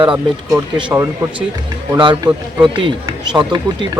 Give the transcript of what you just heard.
আম্বেদকরকে স্মরণ করছি। ওনার প্রতি শতকোটি।